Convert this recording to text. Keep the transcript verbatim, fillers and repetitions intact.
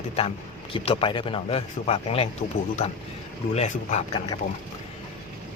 ติดตามคลิปต่อไปได้อพี่น้องเด้อสุขภาพแข็งแรงทุกผู้ทุกท่านดูแลสุขภาพกันครับผม